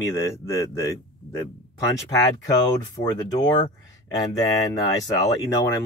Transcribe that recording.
Me the punch pad code for the door. And then I said, I'll let you know when I'm